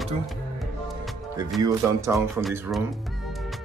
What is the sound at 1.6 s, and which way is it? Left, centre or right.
Speech, centre.